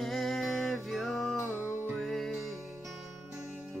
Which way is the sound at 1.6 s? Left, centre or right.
Right.